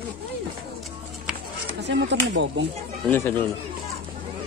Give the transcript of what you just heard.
Kasi motor ni Bobong. Ano sa dulo?